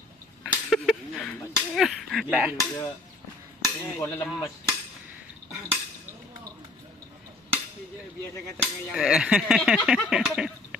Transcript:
Ini pola lemes. Biasa kata yang.